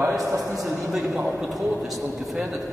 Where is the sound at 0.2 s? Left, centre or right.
Right.